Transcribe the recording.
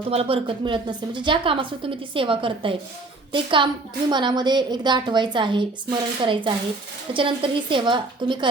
तुम्हाला बरकत मिळत नसेल, म्हणजे ज्या कामासाठी तुम्ही ती सेवा करताय ते काम तुम्ही मनामध्ये एकदा आठवायचं आहे, स्मरण करायचं आहे, त्याच्यानंतर ही सेवा तुम्ही.